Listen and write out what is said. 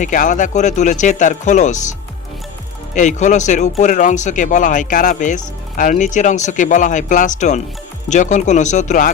থেকে আলাদা করে তুলেছে তার খোলস। এই খোলসের উপরের অংশকে বলা হয় কারাপেস আর নিচের অংশকে বলা হয় প্লাস্টন। যখন কোনো শত্রু